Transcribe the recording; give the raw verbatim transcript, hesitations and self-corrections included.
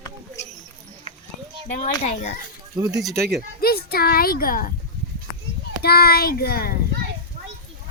Bengal tiger. Look at this tiger. This tiger. Tiger.